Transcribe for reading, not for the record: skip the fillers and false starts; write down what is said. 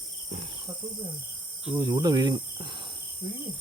ഓ, ചൂണ്ട വിഴുങ്ങി.